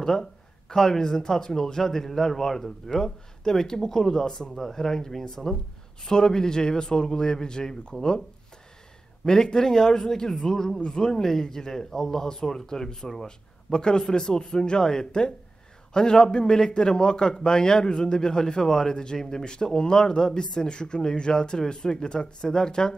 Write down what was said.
Orada kalbinizin tatmin olacağı deliller vardır diyor. Demek ki bu konuda aslında herhangi bir insanın sorabileceği ve sorgulayabileceği bir konu. Meleklerin yeryüzündeki zulmle ilgili Allah'a sordukları bir soru var. Bakara suresi 30. ayette hani Rabbim meleklere muhakkak ben yeryüzünde bir halife var edeceğim demişti. Onlar da biz seni şükrünle yüceltir ve sürekli takdis ederken